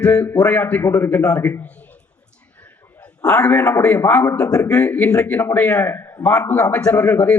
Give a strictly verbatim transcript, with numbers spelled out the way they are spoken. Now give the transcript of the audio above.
உரையாற்றி கொண்டிருக்கின்றார்கள். ஆகவே நம்முடைய மாவட்டத்திற்கு இன்றைக்கு நம்முடைய மாண்புமிகு அமைச்சர் அவர்கள் வருகை.